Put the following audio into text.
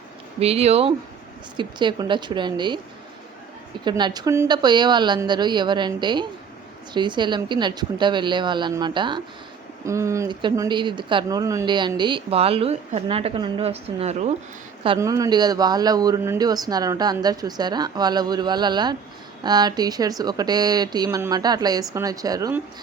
Video skip చేయకుండా చూడండి. ఇక్కడ నడుచుకుంటూ పోయే వాళ్ళందరూ ఎవరంటే శ్రీశైలంకి నడుచుకుంటూ వెళ్ళే వాళ్ళు అనమాట. ఇక్కడ నుండి ఇది కర్నూలు నుండి అండి. వాళ్ళు కర్ణాటక నుండి వస్తున్నారు. కర్నూలు నుండి కాదు, వాళ్ళ ఊరు నుండి వస్తున్నారు అనమాట. అందరు చూసారా, వాళ్ళ ఊరి వాళ్ళు అలా టీ షర్ట్స్ ఒకటే టీం అనమాట, అట్లా వేసుకొని వచ్చారు.